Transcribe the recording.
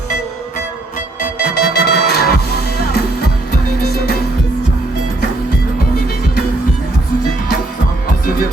Azıcık alttan azıcık.